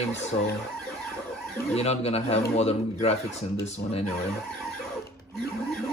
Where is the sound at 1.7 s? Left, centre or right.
Left.